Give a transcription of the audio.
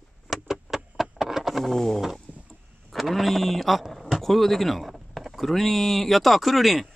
おお。クルリン、あ、これはできないわ。クルリン、やった、クルリン。